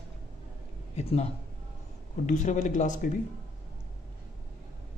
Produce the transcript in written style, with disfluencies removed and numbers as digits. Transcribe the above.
इतना। और दूसरे वाले ग्लास पे भी।